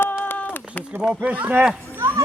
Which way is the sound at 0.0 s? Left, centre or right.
Left.